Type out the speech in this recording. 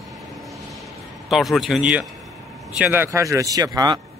倒数停机，现在开始卸盘。